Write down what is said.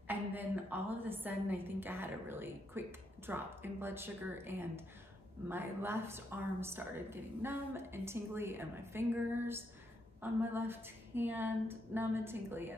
And then all of a sudden, I think I had a really quick drop in blood sugar and my left arm started getting numb and tingly, and my fingers on my left hand numb and tingly.